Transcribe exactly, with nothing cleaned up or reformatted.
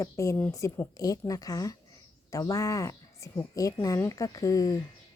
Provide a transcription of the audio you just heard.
จะเป็น สิบหกเอ็กซ์ นะคะ แต่ว่า สิบหกเอ็กซ์ นั้นก็คือ